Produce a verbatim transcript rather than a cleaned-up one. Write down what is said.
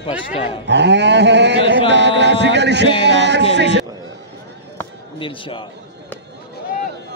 Classical shot. Dilshad.